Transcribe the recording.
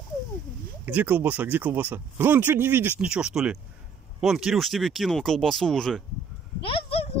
Где колбаса? Где колбаса? Вон, что, не видишь ничего, что ли? Вон, Кирюш тебе кинул колбасу уже.